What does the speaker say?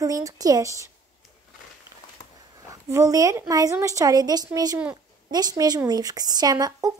Que Lindo Que És. Vou ler mais uma história deste mesmo livro que se chama O